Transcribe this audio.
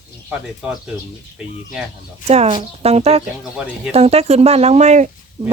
พอได้ต่อเติมไปอีกแน่หั่นดอก จ้าตั้งแต่ เฮ็ดหยังก็บ่ได้เฮ็ด ตั้งแต่ขึ้นบ้านหลังใหม่